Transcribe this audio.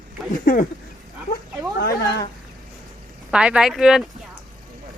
ไอ้พวก ไปนะ ไปไปคืน